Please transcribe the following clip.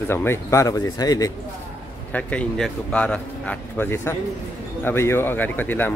जाउँ है। 12 बजे छ अहिले, ठ्याक्कै इन्डियाको 12:08 बजे छ। अब यो अगाडि कति लामो।